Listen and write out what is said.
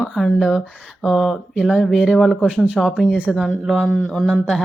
And ఇలా వేరే వాళ్ళ కోసం షాపింగ్ చేసే దాంట్లో ఉన్నంత.